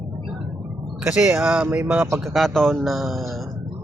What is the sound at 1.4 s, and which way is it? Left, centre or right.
Speech, centre.